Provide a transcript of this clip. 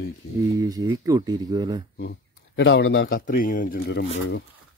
ഈ ശരിക്കും ഒട്ടിയിരിക്കുമല്ലേ? എടാ അവിടെ നിന്ന് ആ കത്രി ഇങ്ങനെ വെച്ചിട്ട് വരുമ്പോഴേക്കും.